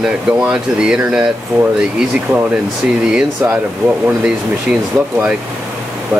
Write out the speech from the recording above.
Go onto the internet for the EasyClone and see the inside of what one of these machines look like. But